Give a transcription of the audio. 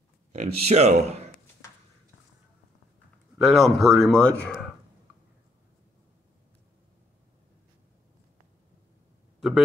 And show that I'm pretty much the